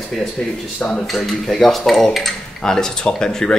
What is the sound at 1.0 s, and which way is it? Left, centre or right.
Speech, centre.